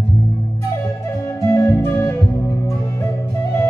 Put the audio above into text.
(no speech)